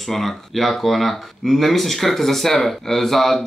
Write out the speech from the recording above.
Su onak, jako onak, ne mislim škrte za sebe, za